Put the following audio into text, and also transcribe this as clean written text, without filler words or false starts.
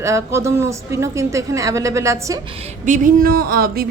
কদম নোজপিনও কিন্তু এখানে অ্যাভেলেবেল আছে। বিভিন্ন।